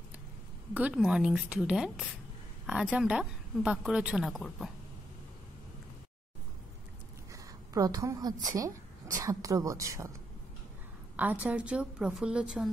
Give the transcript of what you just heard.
Good morning students, আজ আমরা বাক্য রচনা করব। প্রথম হচ্ছে ছাত্রবৎসল। আচার্য প্রফুল্লচন্দ্র।